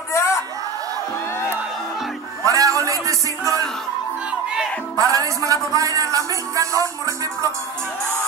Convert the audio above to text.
Para ako latest single. Para nis mga babae na lamig kanon, murag biplok.